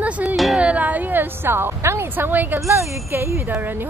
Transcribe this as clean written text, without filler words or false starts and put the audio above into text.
的是越来越少。当你成为一个乐于给予的人，你